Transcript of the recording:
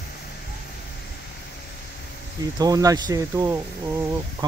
이 더운 날씨에도.